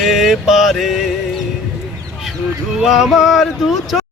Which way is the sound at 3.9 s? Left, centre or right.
Centre.